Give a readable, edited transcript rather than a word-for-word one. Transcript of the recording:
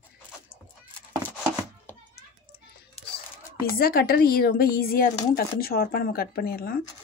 Pizza cutter ரொம்ப ஈஸியாக இருக்கும், டக்குன்னு ஷார்ப்பாக நம்ம கட் பண்ணிடலாம்.